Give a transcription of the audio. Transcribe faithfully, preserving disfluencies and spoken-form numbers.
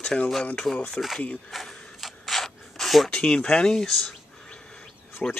ten, eleven, twelve, thirteen, fourteen pennies. fourteen.